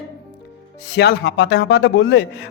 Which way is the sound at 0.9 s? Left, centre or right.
Left.